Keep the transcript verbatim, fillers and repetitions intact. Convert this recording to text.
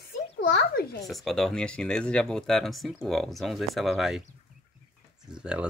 Cinco ovos, gente? Essas codorninhas chinesas já botaram cinco ovos. Vamos ver se ela vai... Se elas